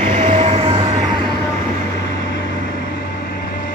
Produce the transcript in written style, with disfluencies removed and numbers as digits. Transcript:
(no speech)